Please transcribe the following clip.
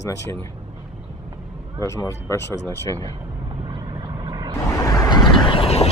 Значение. Даже, может, большое значение.